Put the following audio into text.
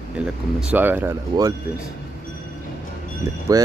Y la comenzó a agarrar a golpes. Después.